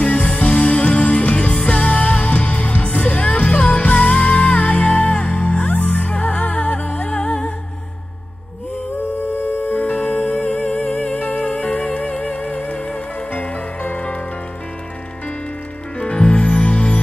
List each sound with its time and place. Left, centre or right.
0.2 s music: left
9.7 s music: left
16.0 s music: left